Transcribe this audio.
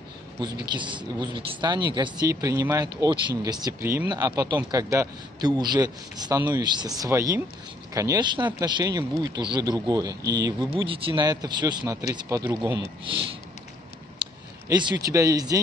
В Узбекистане гостей принимают очень гостеприимно, а потом, когда ты уже становишься своим, конечно, отношение будет уже другое, и вы будете на это все смотреть по-другому. Если у тебя есть деньги,